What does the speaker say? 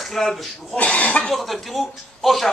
כלל בשלוחות, אתם תראו, או.